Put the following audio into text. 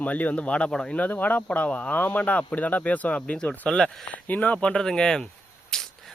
மல்லி வந்து வாடா போடா, என்னது வாடா போடாவா, ஆமாண்டா அப்படி தாண்டா பேசுவேன் அப்படின்னு சொல்லிட்டு சொல்ல, என்ன பண்ணுறதுங்க.